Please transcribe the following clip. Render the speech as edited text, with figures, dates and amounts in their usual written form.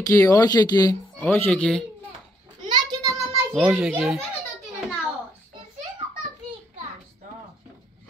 Εκεί, όχι εκεί, όχι εκεί. Να κοίτα μαμά, Όχι εκεί. Φαίνεται ότι είναι ναός. Εσένα τα βρήκα.